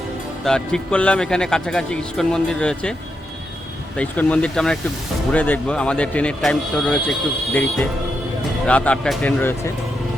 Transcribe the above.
তা ঠিক করলাম এখানে কাছাকাছি ইস্কন মন্দির রয়েছে, তা ইস্কন মন্দিরটা আমরা একটু ঘুরে দেখব। আমাদের ট্রেনের টাইম তো রয়েছে একটু দেরিতে, রাত 8টার ট্রেন রয়েছে।